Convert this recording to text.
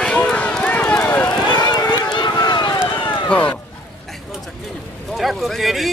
Chaco querido.